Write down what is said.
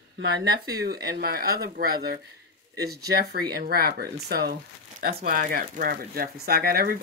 My nephew and my other brother is Jeffrey and Robert, and so that's why I got Robert Jeffrey. So I got